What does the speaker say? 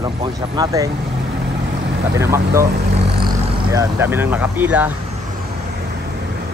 Lang po ang shop natin. Tabi ng McDo. Ayan, dami nang nakapila.